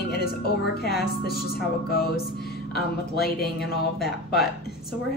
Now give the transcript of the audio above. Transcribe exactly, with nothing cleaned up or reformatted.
It is overcast. That's just how it goes um, with lighting and all of that. But so we're